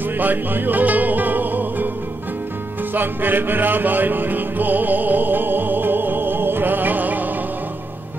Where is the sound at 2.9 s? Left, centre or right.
Right.